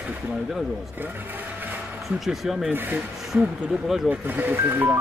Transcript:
Settimane della giostra. Successivamente, subito dopo la giostra, si proseguirà.